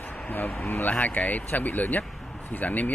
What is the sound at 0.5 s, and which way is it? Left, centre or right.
Speech, left.